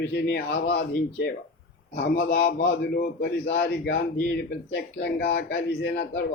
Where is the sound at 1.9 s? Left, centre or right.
Left.